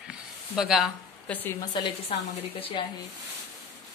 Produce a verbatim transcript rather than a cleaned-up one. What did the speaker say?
बघा कशी मसाल्याची सामग्री कशी आहे.